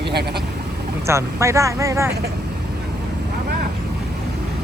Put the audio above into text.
จอนไม่ได้ไม่ได้ มามา